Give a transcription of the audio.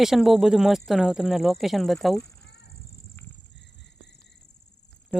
Location બહુ બધું મસ્ત, હું તમને લોકેશન બતાવું.